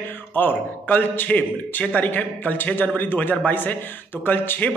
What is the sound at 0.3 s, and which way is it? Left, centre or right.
A man's voice, left.